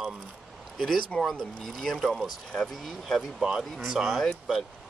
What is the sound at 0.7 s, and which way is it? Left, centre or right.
Speech, centre.